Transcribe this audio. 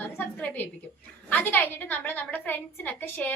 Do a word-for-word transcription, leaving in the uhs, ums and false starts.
Subscribe ചെയ്യിപ്പിക്കും. അത് കഴിഞ്ഞിട്ട് നമ്മൾ നമ്മുടെ ഫ്രണ്ട്സിനൊക്കെ ഷെയർ.